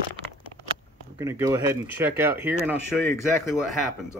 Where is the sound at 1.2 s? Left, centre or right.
Centre.